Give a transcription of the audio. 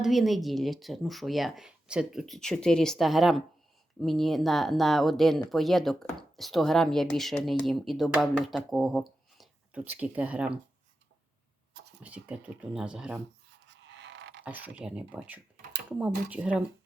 2 неділі. Це, ну що я, це тут 400 грам. Мені на один поєдок 100 грам я більше не їм і добавлю такого. Тут скільки грам? Скільки тут у нас грам? А що я не бачу? То, мабуть, грам.